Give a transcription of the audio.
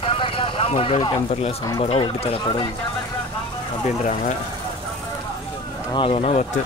Mobile temper glass 50 ரூபா ஒட்டி தரப்படும் அப்படின்றாங்க. அது ஒன்றா ஒர்த்து.